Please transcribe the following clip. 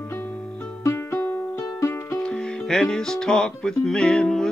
And his talk with men was